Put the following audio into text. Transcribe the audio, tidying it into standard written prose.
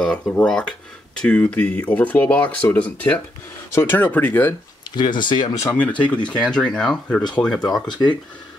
The rock to the overflow box so it doesn't tip. So it turned out pretty good. As you guys can see, I'm going to take with these cans right now. They're just holding up the aquascape.